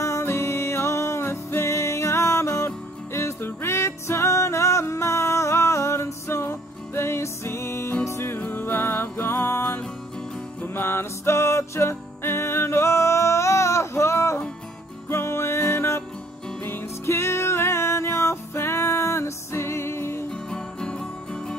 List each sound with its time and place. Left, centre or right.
0.0 s music: left
8.5 s music: left
20.2 s music: centre